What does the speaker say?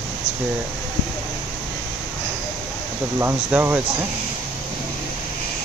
আজকে ওদের লাঞ্চ দেওয়া হয়েছে।